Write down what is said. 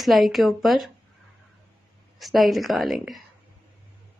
सिलाई के ऊपर सिलाई लगा लेंगे।